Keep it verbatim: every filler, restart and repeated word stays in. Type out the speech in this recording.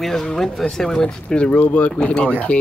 We, as we went, I said we went through the rule book. We made the Oh, yeah. case.